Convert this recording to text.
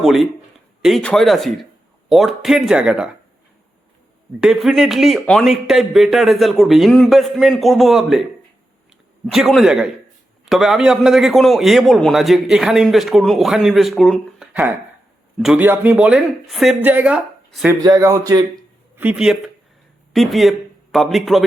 বলি, এই ছয় রাশির অর্থের জায়গাটা ডেফিনেটলি অনেকটাই বেটার রেজাল্ট করবে। ইনভেস্টমেন্ট করবো ভাবলে যে কোনো জায়গায়। তবে আমি আপনাদেরকে কোনো বলবো না যে এখানে ইনভেস্ট করুন, ওখানে ইনভেস্ট করুন। হ্যাঁ, যদি আপনি বলেন সেফ জায়গা, সেফ জায়গা হচ্ছে PPF, public provident.